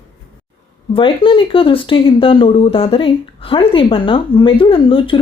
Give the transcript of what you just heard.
ವೈಜ್ಞಾನಿಕ ದೃಷ್ಟಿಯಿಂದ ನೋಡುವುದಾದರೆ ಹಳದಿ ಬಣ್ಣ ಮೆದುಳನ್ನು.